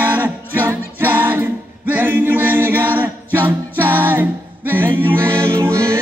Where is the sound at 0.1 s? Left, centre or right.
Right.